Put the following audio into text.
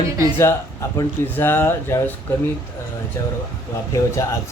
आपण पिझ्झा ज्यावेळेस कमी ह्याच्यावर वाफेवरच्या.